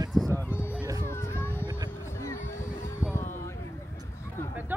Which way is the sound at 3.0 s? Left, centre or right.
Centre.